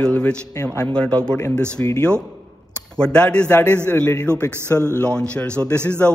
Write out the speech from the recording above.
Which I'm going to talk about in this video. What that is related to Pixel Launcher. So this is the